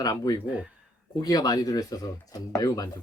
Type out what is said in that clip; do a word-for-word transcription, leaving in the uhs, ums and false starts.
잘 안 보이고 고기가 많이 들어있어서 전 매우 만족.